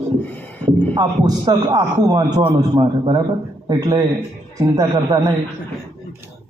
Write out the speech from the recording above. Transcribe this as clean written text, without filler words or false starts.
આ પુસ્તક આખું વાંચવાનું છે મારે, બરાબર? એટલે ચિંતા કરતા નહીં.